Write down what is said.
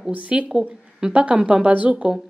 Usiku mpaka mpambazuko.